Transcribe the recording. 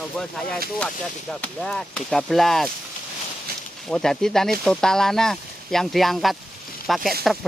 Tombol saya itu ada 13. 13. Oh, jadi tadi totalannya yang diangkat pakai truk.